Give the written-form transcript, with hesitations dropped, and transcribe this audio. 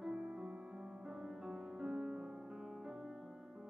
(no speech)